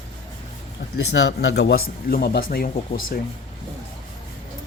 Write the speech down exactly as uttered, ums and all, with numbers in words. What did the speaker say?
At least na nagawas, lumabas na yung kuko, sir.